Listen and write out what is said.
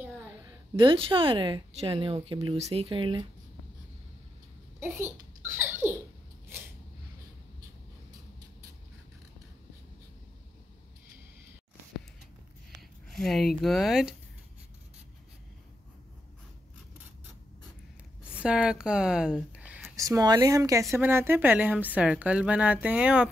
दिल चाह रहा है, चलें ओके ब्लू से ही कर लें। Very good. Circle. Small A हम कैसे बनाते हैं? पहले हम सर्कल बनाते हैं और।